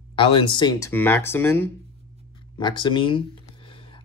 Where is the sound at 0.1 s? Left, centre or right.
Centre.